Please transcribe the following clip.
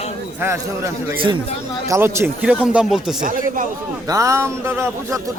হ্যাঁ, সিম, কালো সিম। কিরকম দাম বলতেছে? দাম দাদা 75।